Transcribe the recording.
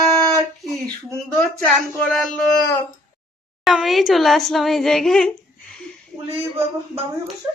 কি সুন্দর চান করালো। আমি চলে আসলাম এই জায়গায়। উলি বাবা, বাবা।